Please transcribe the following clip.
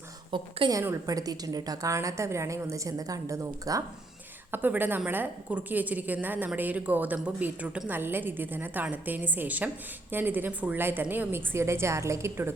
ഒക്കെ ഞാൻ ഉൾപ്പെടുത്തിയിട്ടുണ്ട് കേട്ടോ. കാണാത്തവരാണെങ്കിൽ ഒന്ന് ചെന്ന് കണ്ടു നോക്കുക. അപ്പോൾ ഇവിടെ നമ്മൾ കുറുക്കി വെച്ചിരിക്കുന്ന നമ്മുടെ ഈ ഒരു ഗോതമ്പും ബീട്രൂട്ടും നല്ല രീതിയിൽ തന്നെ തണുത്തതിന് ശേഷം ഞാൻ ഇതിനെ ഫുള്ളായി തന്നെ മിക്സിയുടെ ജാറിലേക്ക് ഇട്ട് കൊടുക്കും.